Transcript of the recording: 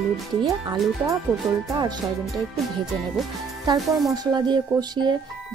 হলুদ দিয়ে আলুটা, পটলটা আর সয়াবিনটা একটু ভেজে নেব। তারপর মশলা দিয়ে কষিয়ে।